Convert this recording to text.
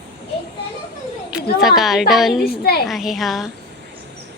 आमचा गार्डन आहे हा.